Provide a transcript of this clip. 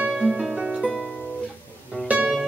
(no speech)